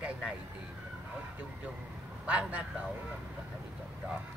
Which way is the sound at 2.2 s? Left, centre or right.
Centre.